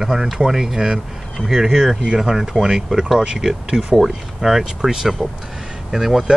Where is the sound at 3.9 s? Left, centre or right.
Centre.